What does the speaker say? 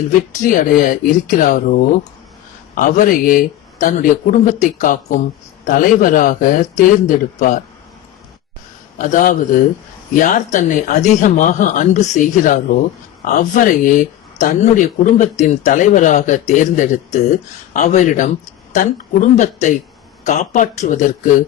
வெற்றி அடைய இருக்கிறாரோ அவரையே தன்னுடைய குடும்பத்தை காக்கும் தலைவராக தேர்ந்தெடுப்பார். அதாவது யார் தன்னை அதிகமாக அன்பு செய்கிறாரோ அவரையே தன்னுடைய குடும்பத்தின் தலைவராக தேர்ந்தெடுத்து அவரிடம் தன் குடும்பத்தை காப்பாற்றுவதற்கு.